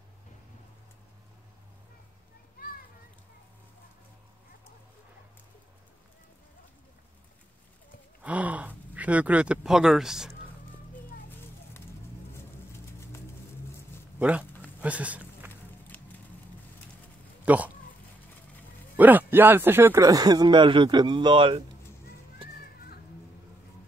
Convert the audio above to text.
Schildkröte Poggers. Oder? Was ist? Doch. Oder? Ja, das ist eine Schildkröte. Das ist ein Meerschildkröte. Lol.